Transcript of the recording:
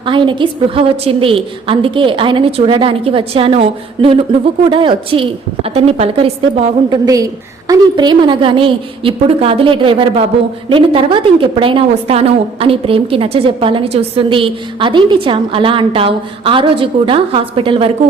ఆయనకి స్పృహ వచ్చింది, అందుకే ఆయనని చూడడానికి వచ్చాను. నువ్వు కూడా వచ్చి అతన్ని పలకరిస్తే బాగుంటుంది అని ప్రేమ్ అనగానే, ఇప్పుడు కాదులే డ్రైవర్ బాబు, నేను తర్వాత ఇంకెప్పుడైనా వస్తాను అని ప్రేమ్కి నచ్చజెప్పాలని చూస్తుంది. అదేంటి చామ్ అలా అంటావు? ఆ రోజు కూడా హాస్పిటల్ వరకు